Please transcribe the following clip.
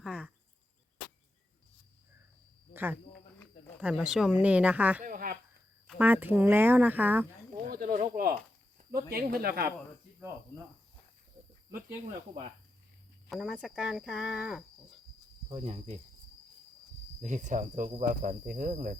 ค่ะ ค่ะ ท่านผู้ชมนี่นะคะ ได้ป่ะครับ มาถึงแล้วนะคะ โอ้จะรถหกล้อรถเก๋งขึ้นแล้วครับ รถเก๋งขึ้นแล้วครูบา นมัสการค่ะ เพราะอย่างที่เลขสามตัวกูบาฝันไปเฮิงเลย